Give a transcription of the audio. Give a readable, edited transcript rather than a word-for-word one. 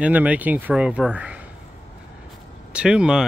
In the making for over 2 months.